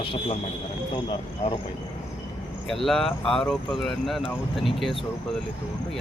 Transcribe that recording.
Master plan ಮಾಡಿದ್ದಾರೆ ಅಂತ ಒಂದು ಆರೋಪ ಇದೆ. ಎಲ್ಲ ಆರೋಪಗಳನ್ನು ನಾವು ತನಿಖೆಯ ಸ್ವರೂಪದಲ್ಲಿ ತಗೊಂಡು.